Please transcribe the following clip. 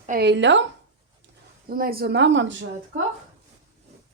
Ейля. Знизу на манжетках.